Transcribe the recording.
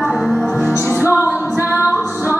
She's going down.